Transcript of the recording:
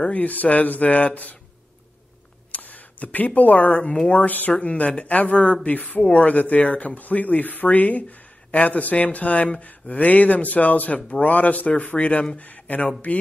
He says that the people are more certain than ever before that they are completely free. At the same time, they themselves have brought us their freedom and